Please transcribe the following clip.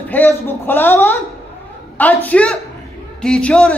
Face book کھُلاوان، اتہِ چھِ teachers.